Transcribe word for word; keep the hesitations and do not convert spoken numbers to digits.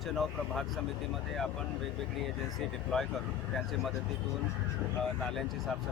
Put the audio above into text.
नऊ प्रभाग समितीमध्ये आपण वेगवेगळी एजन्सी डिप्लॉय करून त्यांच्या मदतीतून अ, नाल्यांची साफसफाई.